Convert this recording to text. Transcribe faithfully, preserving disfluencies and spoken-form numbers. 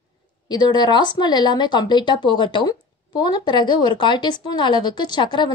இதோட ராஸ்மல் எல்லாமே கம்ப்ளீட்டாக போகட்டும். போன பிறகு ஒரு கால் டீஸ்பூன் அளவுக்கு சர்க்கரை.